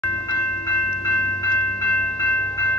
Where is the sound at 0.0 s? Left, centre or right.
Centre.